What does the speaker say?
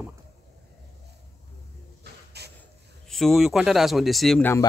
So you contact us on the same number.